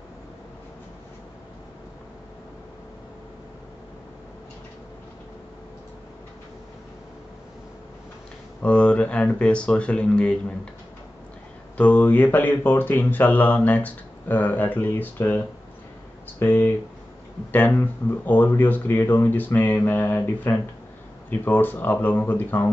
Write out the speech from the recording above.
और एंड पे social engagement. तो ये पहली रिपोर्ट थी। इंशाल्लाह next at least इस पर 10 और वीडियोस क्रिएट होंगी जिसमें मैं डिफरेंट रिपोर्ट्स आप लोगों को दिखाऊंगा।